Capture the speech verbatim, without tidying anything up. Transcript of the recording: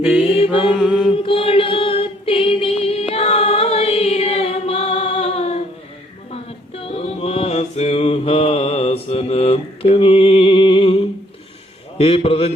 ദീപം കൊളുത്തിനി ആയിരമാ മാർത്തോമാ സിംഹാസനത്തിൽ. ഈ പ്രതിജ്ഞ.